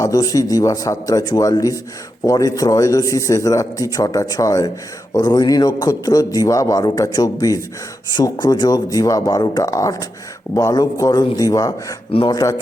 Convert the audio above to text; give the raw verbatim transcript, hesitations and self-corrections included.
দ্বাদশী দিবা সাতটা চুয়াল্লিশ, পরে ত্রয়োদশী শেষ রাত্রি ছটা ছয়। রোহিণী নক্ষত্র দিবা বারোটা চব্বিশ, শুক্রযোগ দিবা বারোটা আট, বালবকরণ দিবা নটা।